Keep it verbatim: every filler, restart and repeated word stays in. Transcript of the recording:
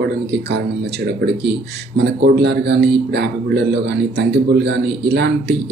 అవడానికి కారణం వచ్చేటప్పటికి మన కోడ్లార్ కానీ, ఇప్పుడు యాప్ బిల్డర్లో కానీ, థంకబుల్ కానీ ఇలాంటి.